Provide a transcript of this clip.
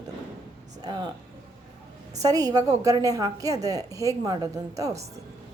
ಸರಿ, ಇವಾಗ ಒಗ್ಗರಣೆ ಹಾಕಿ ಅದು ಹೇಗೆ ಮಾಡೋದು ಅಂತ ತೋರಿಸ್ತೀನಿ.